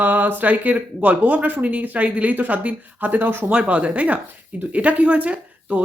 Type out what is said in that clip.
স্ট্রাইকের গল্পও আমরা শুনিনি। স্ট্রাইক দিলেই তো 7 দিন হাতে তাও সময় পাওয়া যায়, তাই না? কিন্তু এটা কি হয়েছে? তো